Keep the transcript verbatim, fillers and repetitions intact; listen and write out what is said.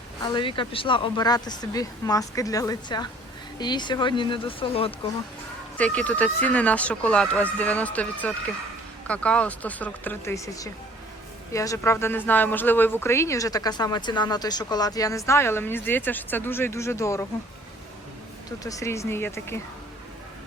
Але Віка пішла обирати собі маски для лиця. Їй сьогодні не до солодкого. Це які тут ціни на шоколад. Ось дев'яносто відсотків какао, сто сорок три тисячі. Я вже, правда, не знаю, можливо, і в Україні вже така сама ціна на той шоколад. Я не знаю, але мені здається, що це дуже і дуже дорого. Тут ось різні є такі.